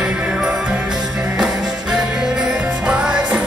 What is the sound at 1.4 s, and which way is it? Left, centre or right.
Music, centre.